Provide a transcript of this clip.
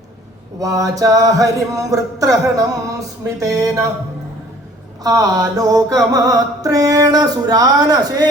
വാചാഹരിം വൃത്രഹണം സ്മിതേന ആലോകമാത്രേണ സുരാനശേ.